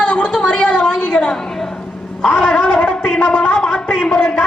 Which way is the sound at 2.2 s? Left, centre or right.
Left.